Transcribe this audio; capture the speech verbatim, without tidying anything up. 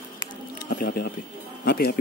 ఆపి ఆపి ఆపి ఆపి ఆపి.